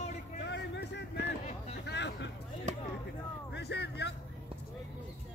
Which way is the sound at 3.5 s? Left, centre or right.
Left.